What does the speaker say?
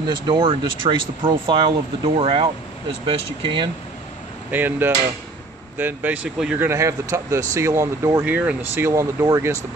This door and just trace the profile of the door out as best you can, and then basically you're going to have the seal on the door here and the seal on the door against the